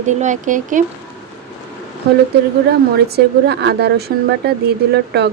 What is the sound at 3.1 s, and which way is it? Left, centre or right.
Speech, right.